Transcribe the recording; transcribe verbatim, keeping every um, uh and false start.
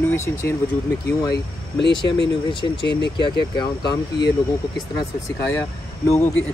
Innovation chain वजूद में क्यों आई, मलेशिया में इनोवेशन चेन ने क्या क्या काम काम किए, लोगों को किस तरह से सिखाया, लोगों की।